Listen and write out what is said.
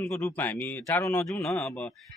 रूपमा हामी टाढो नजाउँ न अब।